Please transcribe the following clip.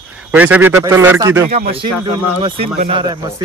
वैसे भी तब तो लड़की दो। मशीन बना रहा है, मशीन।